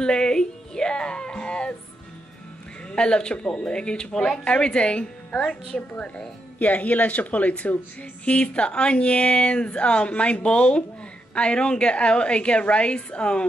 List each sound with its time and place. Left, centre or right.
0.0 s music: centre
2.9 s speech: centre